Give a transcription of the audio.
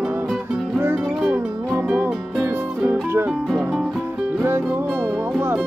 Lego l'uomo distruggerà, Lego guarda.